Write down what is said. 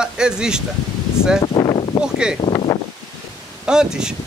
exista, certo? Por quê? Antes,